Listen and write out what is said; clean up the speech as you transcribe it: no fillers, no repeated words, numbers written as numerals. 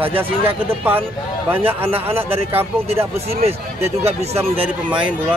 Saja sehingga ke depan banyak anak-anak dari kampung tidak pesimis, dia juga bisa menjadi pemain bola.